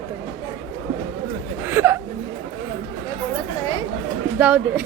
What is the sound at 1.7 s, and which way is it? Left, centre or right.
Speech, centre.